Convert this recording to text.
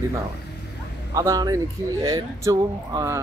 നിന്നാണ്. അതാണ് എനിക്ക് ഏറ്റവും